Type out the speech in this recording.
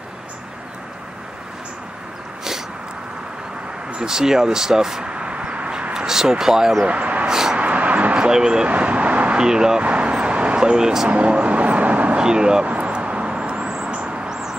You can see how this stuff is so pliable. You can play with it, heat it up, play with it some more, heat it up.